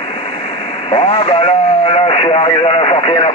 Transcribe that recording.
Ouais, bah là, je suis arrivé à la sortie.